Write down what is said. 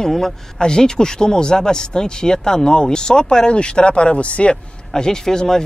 Nenhuma. A gente costuma usar bastante etanol. E só para ilustrar para você, a gente fez uma